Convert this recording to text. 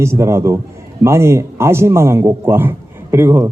아니시더라도 많이 아실 만한 곡과 그리고.